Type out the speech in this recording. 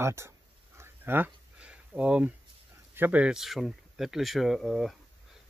Hat. Ja, ich habe ja jetzt schon etliche